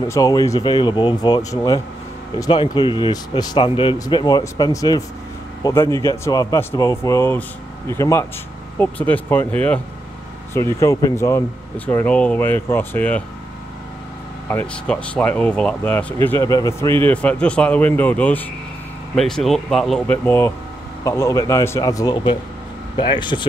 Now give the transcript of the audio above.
It's always available, unfortunately. It's not included as standard. It's a bit more expensive, but then you get to have best of both worlds. You can match up to this point here. So when your coping's on, it's going all the way across here, and it's got a slight overlap there. So it gives it a bit of a 3D effect, just like the window does. Makes it look that little bit more, that little bit nicer. It adds a little bit extra to